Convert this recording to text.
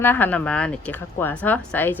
하나하나만 이렇게 갖고 와서 사이즈.